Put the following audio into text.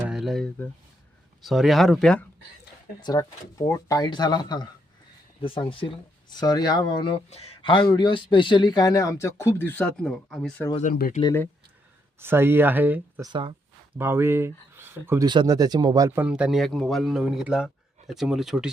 राहायला येतं. सॉरी हा रुपया, जरा पोट टाईट झाला हा जर सांगशील. सॉरी हा भावनो. हा व्हिडिओ स्पेशली काय नाही, आमच्या खूप दिवसातनं आम्ही सर्वजण भेटलेले. सई आहे तसा भावे खूप दिवसातनं त्याचे मोबाईल पण त्यांनी एक मोबाईल नवीन घेतला, त्याची मुलं छोटी.